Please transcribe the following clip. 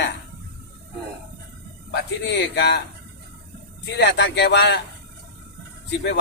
บัดที่นี่ก็ ที่แรกตั้งใจว่า สิไป